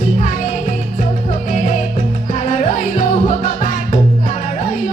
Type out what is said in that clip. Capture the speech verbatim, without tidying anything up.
শিখায় চোখ পেরে, কারা রইল কপাট, কারা রইল।